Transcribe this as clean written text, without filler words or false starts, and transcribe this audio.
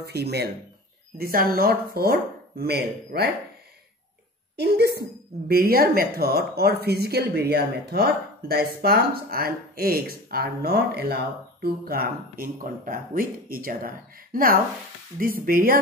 Female. These are not for male, right? In this barrier method or physical barrier method, the sperms and eggs are not allowed to come in contact with each other. Now, this barrier